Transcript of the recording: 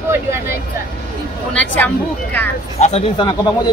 Kodi wanaita unachambuka. Asanteni sana kwa pamoja.